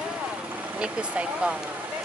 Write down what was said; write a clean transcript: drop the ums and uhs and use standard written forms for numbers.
นี่คือใส่กล่อง